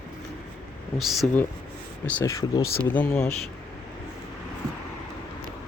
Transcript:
O sıvı mesela şurada o sıvıdan var.